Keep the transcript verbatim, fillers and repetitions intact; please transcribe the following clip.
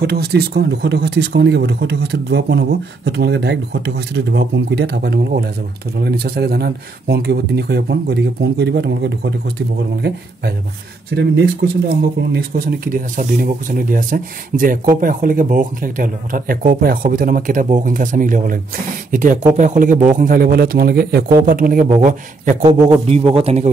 তেষষ্ঠি স্কোৱাৰ দুশ তেষষ্ঠি স্কোৱাৰ মানে কি হ'ব? দুশ তেষষ্ঠি দুবাৰ পূৰণ হ'ব। তো তোমালোকে ডাইৰেক্ট দুশ তেষষ্ঠিটো দুবাৰ পূৰণ কৰি দিয়া, তাৰপৰা তোমালোকে ওলাই যাব। তো তোমালোকে নিশ্চয় চাগে জানা পূৰণ কৰিব তিনিশ পূৰণ, গতিকে পূৰণ কৰি দিবা, তোমালোকে দুশ তেষষ্ঠি বৰ্গ তোমালোকে পাই যাবা। চ' এতিয়া আমি নেক্সট কুৱেশ্যনটো আৰম্ভ কৰোঁ। নেক্সট কুৱেশ্যনটো কি দিয়া আছে? দুই নম্বৰ কুৱেশ্যনটো দিয়া আছে যে একৰ পৰা এশলৈকে বৰ্গ সংখ্যা কেইটা উলিয়াব, অৰ্থাৎ একৰ পৰা এশৰ ভিতৰত আমাৰ কেইটা বৰ্গ সংখ্যা আছে আমি উলিয়াব লাগিব। এতিয়া একৰ পৰা এশলৈকে বৰ্গ সংখ্যা উলিয়াবলৈ তোমালোকে একৰ পৰা তোমালোকে বৰ্গ একৰ বৰ্গ দুই বৰ্গ তেনেকৈ।